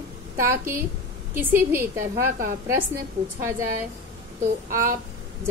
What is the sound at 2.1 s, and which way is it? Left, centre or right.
Speech, right.